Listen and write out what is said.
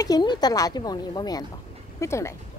เห็นมีตลาดอยู่หม่องนี้บ่แม่นบ่ คือจั่งใด